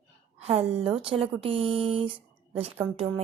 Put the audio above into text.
Hello செல்லக்குட்டீஸ், welcome to my.